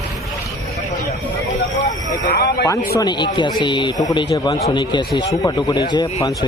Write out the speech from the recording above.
581 ટુકડી છે, 581 સુપર ટુકડી છે, 500.